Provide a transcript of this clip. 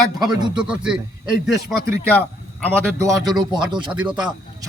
একভাবে যুদ্ধ করছে এই দেশ মাতৃকা আমাদের দেওয়ার জন্য, উপহার দেওয়ার স্বাধীনতা।